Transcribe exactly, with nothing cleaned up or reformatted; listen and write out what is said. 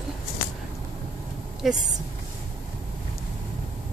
Yes.